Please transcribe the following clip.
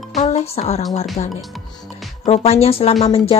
Oleh seorang warganet. Rupanya selama menjabat